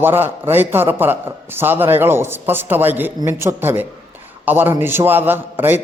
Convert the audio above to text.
ಅವರ ರೈತರ ಪರ ಸಾಧನೆಗಳು ಸ್ಪಷ್ಟವಾಗಿ ಮಿಂಚುತ್ತವೆ. ಅವರ ನಿಜವಾದ ರೈತ.